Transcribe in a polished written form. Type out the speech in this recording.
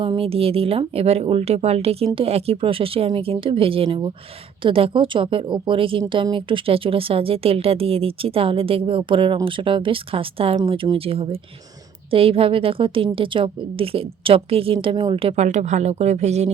আমি দিয়ে দিলাম। এবারে উল্টে পাল্টে কিন্তু একই প্রসেসে আমি কিন্তু ভেজে নেব। তো দেখো চপের ওপরে কিন্তু আমি একটু স্প্যাচুলার সাহায্যে তেলটা দিয়ে দিচ্ছি, তাহলে দেখবে ওপরের অংশটাও বেশ খাস্তা আর মুচমুচে হবে। তো এইভাবে দেখো তিনটে চপকে কিন্তু আমি উল্টে পাল্টে ভালো করে ভেজে।